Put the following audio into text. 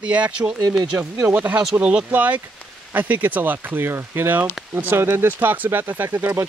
The actual image of, you know, what the house would have looked like. I think it's a lot clearer, you know? And so then this talks about the fact that there are a bunch